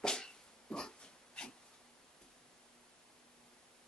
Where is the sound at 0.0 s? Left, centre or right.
Centre.